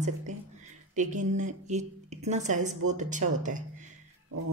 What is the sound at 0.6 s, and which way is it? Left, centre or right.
A woman's voice, centre.